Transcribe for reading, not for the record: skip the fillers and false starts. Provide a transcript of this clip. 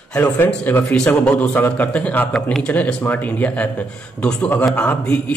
Hello friends, एक बार फिर से आपका बहुत बहुत स्वागत करते हैं आपका अपने ही channel smart India app में। दोस्तों, अगर आप भी इस